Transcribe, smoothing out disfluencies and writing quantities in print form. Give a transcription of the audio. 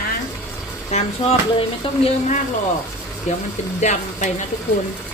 ตามชอบเลยไม่ต้องเยอะมากหรอก เดี๋ยวมันจะดำไปนะทุกคน